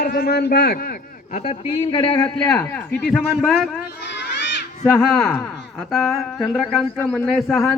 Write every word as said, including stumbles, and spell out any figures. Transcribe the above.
समान भाग. आता तीन घड्या घातल्या, किती समान भाग? सहा. आता चंद्रकांतचं म्हणणं आहे सहा.